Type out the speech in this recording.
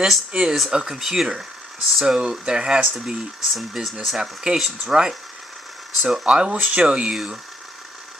This is a computer, so there has to be some business applications, right? So I will show you.